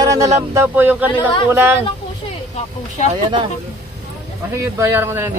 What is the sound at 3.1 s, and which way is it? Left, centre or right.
Speech, right.